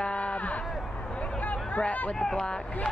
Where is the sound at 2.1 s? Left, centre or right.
Centre.